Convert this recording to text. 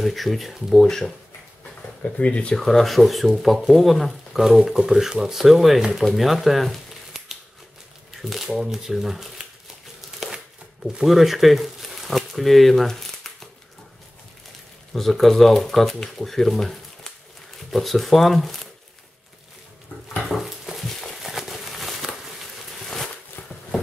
Чуть больше. Как видите, хорошо все упаковано. Коробка пришла целая, не помятая. Еще дополнительно пупырочкой обклеена. Заказал катушку фирмы Пацифан.